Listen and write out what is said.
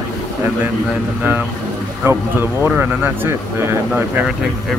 And then help them to the water, and then that's it. No parenting.